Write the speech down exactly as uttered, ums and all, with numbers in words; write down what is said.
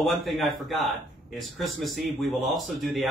One thing I forgot is Christmas Eve we will also do the